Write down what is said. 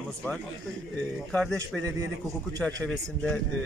Var. Kardeş belediyelik hukuku çerçevesinde.